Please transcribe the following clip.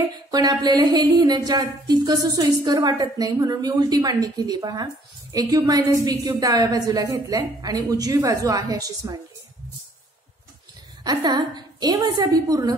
पण आपल्याला हे लिहिण्याच्या तितकंसं सोयीस्कर वाटत नाही, म्हणून मी उलटी मांडणी केली. पहा, a cube minus b cube डाव्या बाजूला घेतलाय आणि उजवी बाजू आहे अशीच मांडली. आता ए वजा बी पूर्ण.